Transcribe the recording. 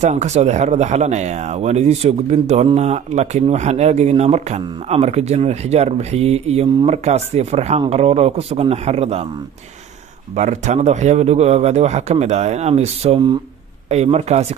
Ka socda xerada Xalane waan idiin soo gudbin doonaa, laakiin waxaan eegaynaa markan amarka Jenaraal Xijaar bixiyey iyo markaasi Farxaan Qaroor oo ku sugan xerada. Baaritaanada waxyaaba lagu ogaaday waxaa ka mid ah in AMISOM ay markaasi.